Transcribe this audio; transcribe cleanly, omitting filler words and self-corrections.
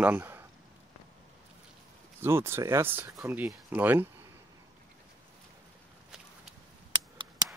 An. So, zuerst kommen die neuen.